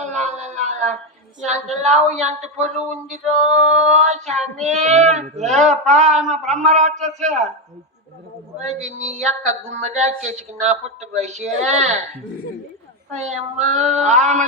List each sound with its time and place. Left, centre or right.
0.0 s a sound: right
1.5 s speech: right
3.2 s male singing: centre
3.9 s speech: right
4.3 s male singing: centre
4.7 s speech: right
8.6 s speech: right
13.1 s speech: right